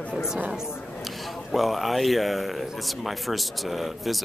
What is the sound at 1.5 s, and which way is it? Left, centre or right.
Speech, centre.